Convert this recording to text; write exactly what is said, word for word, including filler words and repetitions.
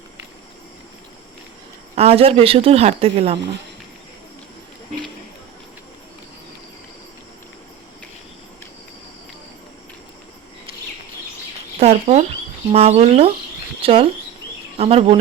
আজ আর বেশি দূর হাঁটতে গেলাম না। তারপর মা বলল, চল আমার বোনের।